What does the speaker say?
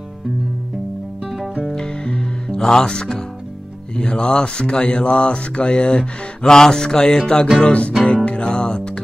Láska je, láska je, láska je, láska je tak hrozně krátká.